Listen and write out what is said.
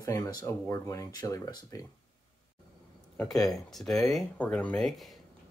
Famous award-winning chili recipe. Okay, today we're gonna make